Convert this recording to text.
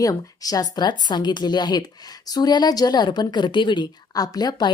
नियम शास्त्रात सांगितलेले आहेत. सूर्याला जल अर्पण करतेवेळी आपल्या पाय.